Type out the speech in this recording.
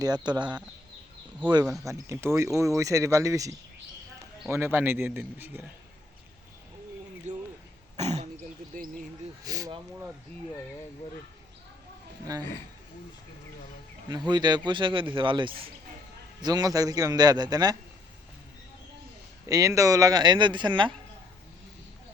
এতটা হইব না পানি, কিন্তু ওই ওই ওই সাইডে বালি বেশি, ওনে পানি দিয়ে দিন বেশি করে। পানি কালকে দেয়নি, কিন্তু হোড়া মোড়া দিয়ে একবারে। হ্যাঁ, হুইটা পরিষ্কার করে দিছে, ভালো হয়েছে। জঙ্গল থাকতে কিরম দেখা যায়, তাই না? এই এন্দো লাগা, এন্দো দিছেন না?